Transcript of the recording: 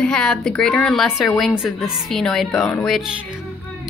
You have the greater and lesser wings of the sphenoid bone, which